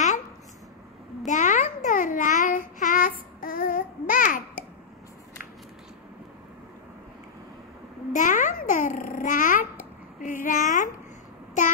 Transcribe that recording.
Then the rat has a bat. Then the rat ran.